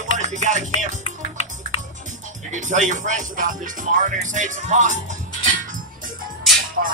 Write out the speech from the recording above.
What, if you got a camera, you're going to tell your friends about this tomorrow and they're going to say it's impossible.